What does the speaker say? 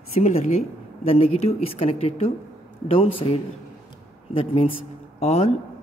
Similarly, the negative is connected to downside. That means all